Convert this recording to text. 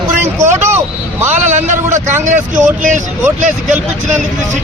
Supreme court మాలలందరూ కూడా కాంగ్రెస్ కి ఓట్లేసి గెలిపించినందుకు.